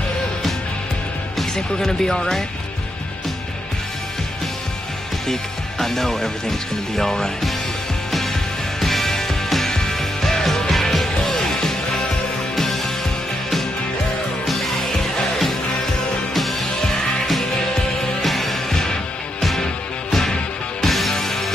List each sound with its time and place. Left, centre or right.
1.8 s speech: centre
5.2 s speech: centre
8.1 s music: centre
10.7 s music: centre
14.9 s music: centre
16.8 s music: centre
18.2 s music: centre